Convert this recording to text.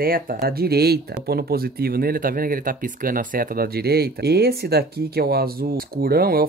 Seta da direita. Tô pondo positivo nele, tá vendo que ele tá piscando a seta da direita? Esse daqui, que é o azul escurão, é o